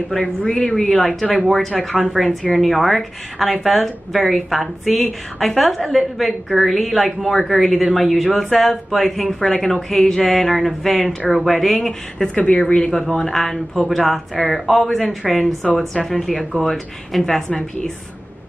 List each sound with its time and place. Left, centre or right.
0.1 s a woman's voice: left; by 11.9 s centre
12.4 s speech: left
13.1 s speech: centre